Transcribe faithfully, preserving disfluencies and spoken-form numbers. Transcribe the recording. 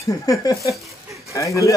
อันนั้นคือเลือก